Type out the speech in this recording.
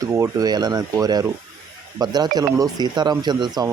Vote వేయాలని కోరారు. భద్రాచలంలో సీతారామచంద్ర స్వామి.